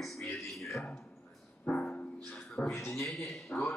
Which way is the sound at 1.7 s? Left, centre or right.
Left.